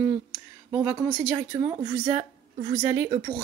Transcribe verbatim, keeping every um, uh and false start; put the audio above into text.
Bon, on va commencer directement. Vous, a, vous allez, euh, pour